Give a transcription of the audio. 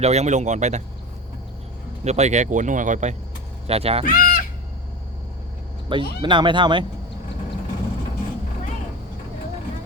เรายังไม่ลงก่อนไปแต่ เดี๋ยวไปแค่กวนนู่นคอยไป ช้าๆ ไปนั่งไม่เท่าไหม